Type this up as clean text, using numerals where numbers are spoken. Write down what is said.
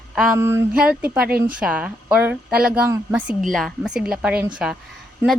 Healthy pa rin siya or talagang masigla, masigla pa rin siya na.